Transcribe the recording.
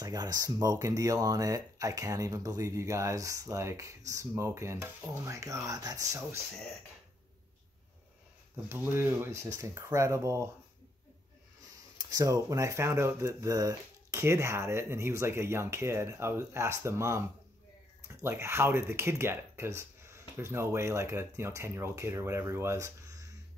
I got a smoking deal on it. I can't even believe you guys, like, smoking. Oh my God, that's so sick. The blue is just incredible. So when I found out that the kid had it, and he was like a young kid, I was asked the mom, like, how did the kid get it? Because there's no way like a 10-year-old kid or whatever he was.